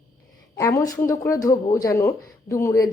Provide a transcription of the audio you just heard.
এমন সুন্দর করে ধোবো যেন ডুমুরের।